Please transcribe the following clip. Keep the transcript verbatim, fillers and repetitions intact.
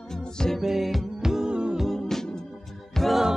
Slipping ooh, from.